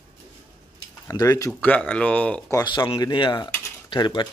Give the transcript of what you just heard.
Android juga kalau kosong gini ya, daripada.